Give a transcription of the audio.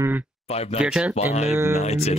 Five Nights at